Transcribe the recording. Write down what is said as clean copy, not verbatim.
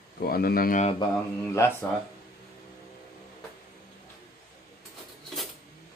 Kung ano na nga ba ang lasa.